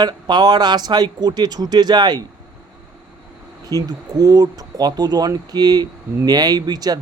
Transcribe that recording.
পাওয়ার আশায় কোর্টে ছুটে যায়, কিন্তু কোর্ট কতজনকে ন্যায় বিচার।